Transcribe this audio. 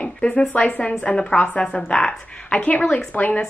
Business license and the process of that. I can't really explain this.